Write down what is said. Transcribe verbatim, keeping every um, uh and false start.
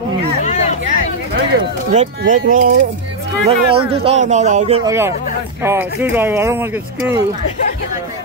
Red, red, regular oranges? Oh, no, no, good. I got uh, screwdriver. I don't want to get screwed.